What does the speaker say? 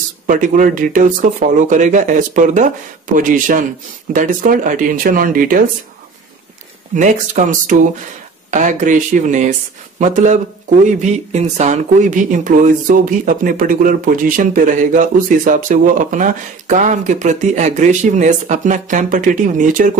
Particular details को follow करेगा as per the position. That is called attention on details. Next comes to aggressiveness. मतलब कोई भी इंसान, कोई भी एम्प्लॉय जो भी अपने पर्टिकुलर पोजीशन पे रहेगा उस हिसाब से वो अपना काम के प्रति एग्रेसिवनेस, अपना कॉम्पिटिटिव नेचर को।